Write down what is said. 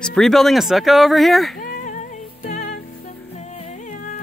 Is Bree building a sukkah over here?